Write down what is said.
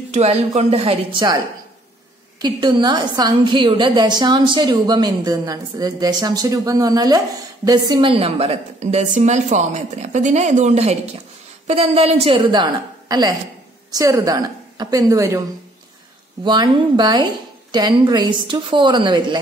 12 കൊണ്ട് ഹരിച്ചാൽ കിട്ടുന്ന സംഖ്യയുടെ ദശാംശ രൂപം എന്ത് എന്നാണ്. ദശാംശ രൂപം എന്ന് പറഞ്ഞാൽ decimal number, decimal form എത്ര. അപ്പൊ ഇതിനെ ഇതുകൊണ്ട് ഹരിക്കാം. അപ്പൊ ഇതെന്തായാലും ചെറുതാണ് അല്ലെ, ചെറുതാണ്. അപ്പൊ എന്ത് വരും? 1 by 10 raise to 4 എന്ന് വരില്ലേ?